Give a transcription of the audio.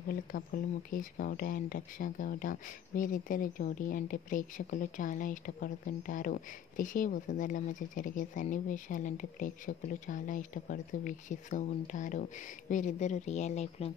Couple Mukesh Gowda and Raksha Gowda. వీరిద్దరి జోడీ అంటే ప్రేక్షకులు చాలా ఇష్టపడుతుంటారు. రిషి వసుధల మధ్య జరిగే సన్నివేశాలంటే ప్రేక్షకులు చాలా ఇష్టపడుతూ వీక్షిస్తూ ఉంటారు. వీరిద్దరు రియల్ లైఫ్లో.